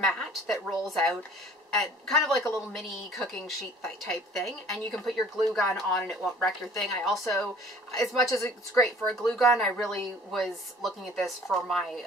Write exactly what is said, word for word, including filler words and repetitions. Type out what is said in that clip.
Mat that rolls out at kind of like a little mini cooking sheet type thing, and you can put your glue gun on and it won't wreck your thing. I also, as much as it's great for a glue gun, I really was looking at this for my